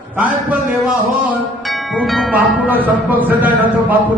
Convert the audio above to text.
કાંઈ પણ લેવા હોય તો તું બાપુનો સંપર્ક સદાય નતો બાપુ.